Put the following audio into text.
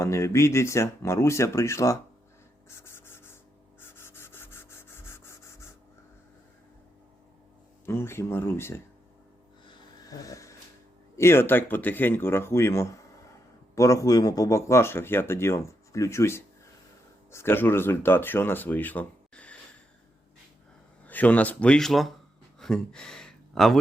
Не обійдеться. Маруся прийшла. Ух і Маруся. І отак потихеньку рахуємо. Порахуємо по баклажках, я тоді вам включусь, скажу результат, що у нас вийшло. Що у нас вийшло? А